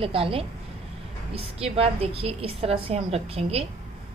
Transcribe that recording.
लगा लें। इसके बाद देखिए इस तरह से हम रखेंगे।